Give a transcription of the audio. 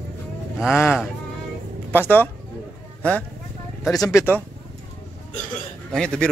Nah, pas toh? Hah? Tadi sempit toh? Yang itu biru.